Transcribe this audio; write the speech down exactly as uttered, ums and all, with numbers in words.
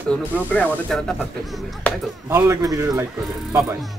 তো অনুগ্রহ করে আমাদের চ্যানেলটা সাবস্ক্রাইব করবেন, তাই তো? ভালো লাগলে ভিডিওটা লাইক করবেন। Bye bye.